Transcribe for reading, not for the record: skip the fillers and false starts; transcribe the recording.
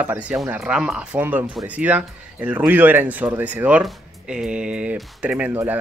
Parecía una RAM a fondo enfurecida. El ruido era ensordecedor. Tremendo, la